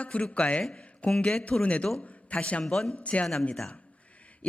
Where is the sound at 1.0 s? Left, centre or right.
Centre.